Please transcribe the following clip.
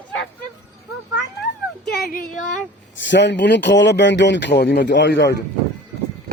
Bu bana mı geliyor? Sen bunu kovala, ben de onu kovalayayım, hadi ayrı ayrı.